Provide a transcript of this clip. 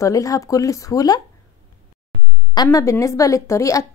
لها بكل سهولة. اما بالنسبة للطريقة.